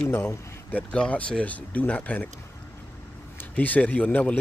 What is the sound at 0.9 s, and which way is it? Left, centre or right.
Speech, centre.